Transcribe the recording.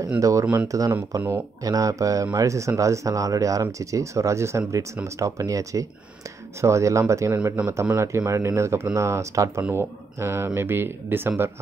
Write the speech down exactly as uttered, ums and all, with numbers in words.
இந்த ஒரு மந்த்து தான் நம்ம பண்ணுவோம். ஏன்னா இப்போ மழை சீசன் ராஜஸ்தானில் ஆல்ரெடி ஆரம்பிச்சிச்சு. ஸோ ராஜஸ்தான் ப்ரீட்ஸ் நம்ம ஸ்டாப் பண்ணியாச்சு. ஸோ அது எல்லாம் பார்த்திங்கன்னா இனிமேட்டு நம்ம தமிழ்நாட்டிலையும் மழை நின்னதுக்கப்புறம் தான் ஸ்டார்ட் பண்ணுவோம். Maybe December.